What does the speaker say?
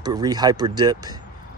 Re-hyper dip.